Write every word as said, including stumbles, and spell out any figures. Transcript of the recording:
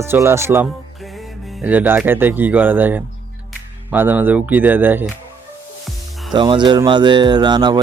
চলে আসলাম। এই যে ডাকাইতে কি করে দেখেন, মাঝে মাঝে উকি দিয়ে দেখে। তো আমাদের মাঝে রানা।